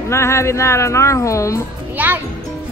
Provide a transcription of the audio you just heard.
Not having that in our home. Yeah.